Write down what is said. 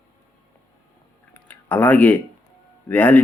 అలాగే.